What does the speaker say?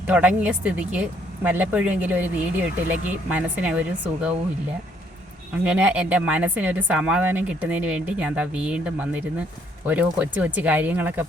തുടങ്ങിയ സ്ഥിതിക്ക് വല്ലപ്പോഴെങ്കിലും ഒരു വീഡിയോ ഇട്ടില്ലെങ്കിൽ മനസ്സിന് ഒരു സുഖവും ഇല്ല. അങ്ങനെ എന്റെ മനസ്സിനൊരു സമാധാനം കിട്ടുന്നതിന് വേണ്ടി ഞാൻ ദാ വീണ്ടും വന്നിരുന്ന് ഓരോ കൊച്ചു കൊച്ചു കാര്യങ്ങളൊക്കെ.